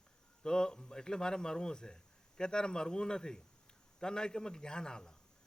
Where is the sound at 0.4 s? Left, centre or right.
Centre.